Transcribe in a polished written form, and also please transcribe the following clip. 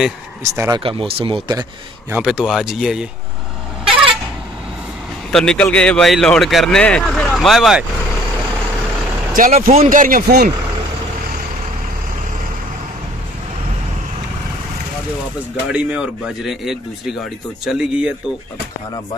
इस तरह का मौसम होता है यहाँ पे, तो आज ही है ये। तो निकल गए भाई लोड करने, बाय बाय। चलो फोन करिए फोन। आगे वापस गाड़ी में और बज रहे हैं एक, दूसरी गाड़ी तो चली गई है, तो अब खाना।